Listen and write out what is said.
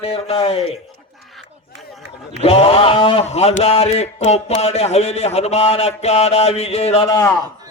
निर्णय. गौरव हजारे, कोपाडे हवेली हनुमान अखाडा विजय झाला.